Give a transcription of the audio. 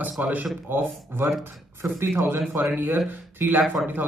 A scholarship of worth 50,000 for an year, 3,40,000.